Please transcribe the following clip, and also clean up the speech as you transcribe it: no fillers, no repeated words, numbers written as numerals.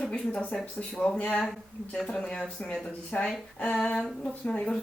Zrobiliśmy tam sobie po prostu siłownię, gdzie trenujemy w sumie do dzisiaj. No w sumie najgorzej.